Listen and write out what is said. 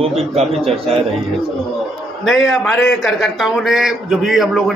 की काफी चर्चाएं रही है। नहीं, हमारे कार्यकर्ताओं ने जो भी हम लोगों।